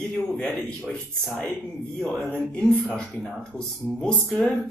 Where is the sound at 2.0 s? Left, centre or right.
Centre.